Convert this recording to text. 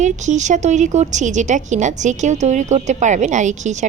এর খিরসা তৈরি করছি, যেটা কিনা যে কেউ তৈরি করতে পারবেন। আর এই খিরসা।